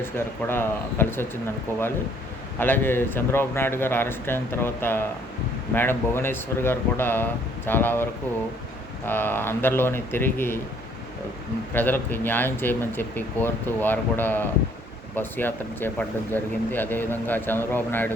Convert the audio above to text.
గారు కూడా కలిసి వచ్చింది అనుకోవాలి. అలాగే చంద్రబాబు నాయుడు గారు అరెస్ట్ అయిన తర్వాత మేడం భువనేశ్వరి గారు కూడా చాలా వరకు అందరిలోని తిరిగి ప్రజలకు న్యాయం చేయమని చెప్పి కోరుతూ వారు కూడా బస్సు యాత్రను చేపట్టడం జరిగింది. అదేవిధంగా చంద్రబాబు నాయుడు.